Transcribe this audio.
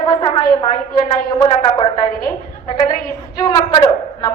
ಸಹ ಈ ಮಾಹಿತಿಯನ್ನ ಈ ಮೂಲಕ ಕೊಡ್ತಾ ಇದ್ದೀನಿ. ಯಾಕಂದ್ರೆ ಇಷ್ಟು ಮಕ್ಕಳು.